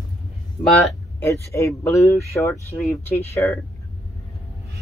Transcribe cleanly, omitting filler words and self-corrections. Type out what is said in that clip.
But it's a blue short sleeve t-shirt.